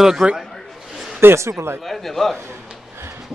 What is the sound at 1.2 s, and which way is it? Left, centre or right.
Speech, right.